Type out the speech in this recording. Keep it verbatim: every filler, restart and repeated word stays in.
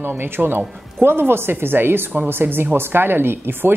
Manualmente ou não. Quando você fizer isso, quando você desenroscar ele ali e for